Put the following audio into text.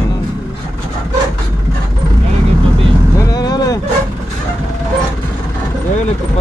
Dele, dele, dele. Dele, que.